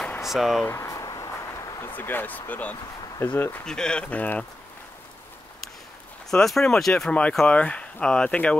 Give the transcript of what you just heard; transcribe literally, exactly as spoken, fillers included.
So that's the guy I spit on. Is it? Yeah. Yeah. So that's pretty much it for my car. Uh, I think I